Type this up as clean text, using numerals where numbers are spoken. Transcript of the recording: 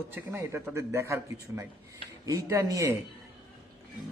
হচ্ছে কিনা এটা তাদের দেখার কিছু নাই। এইটা নিয়ে।